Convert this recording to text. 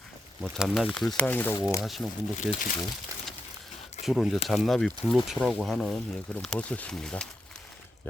뭐 잔나비 들상이라고 하시는 분도 계시고, 주로 이제 잔나비 불로초라고 하는 그런 버섯입니다.